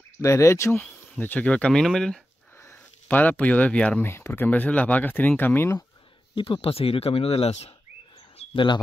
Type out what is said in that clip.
Derecho. De hecho aquí va el camino, miren. Para pues yo desviarme, porque en veces las vacas tienen camino y pues para seguir el camino de las